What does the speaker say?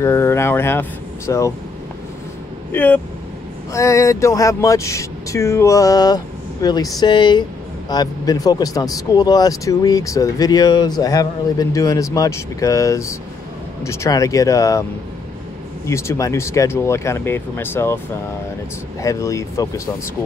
Or an hour and a half. So, yep, I don't have much to really say. I've been focused on school the last 2 weeks, so the videos I haven't really been doing as much because I'm just trying to get used to my new schedule I kind of made for myself, and it's heavily focused on school.